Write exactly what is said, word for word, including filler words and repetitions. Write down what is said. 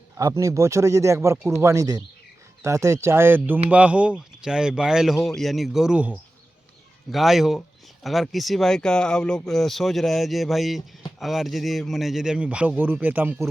আপনি বছরে যদি একবার কুরবানি দেন, তাতে চাহে দুম্বা হো, চাহে बायल हो, यानी গরু हो, गाय हो। अगर किसी भाई का आप लोग सोच रहे हैं যে ভাই, अगर যদি মানে যদি আমি ভালো গরু পেতাম।